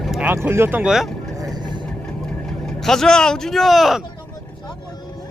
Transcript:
아, 걸렸던 거야? 가자, 오준현!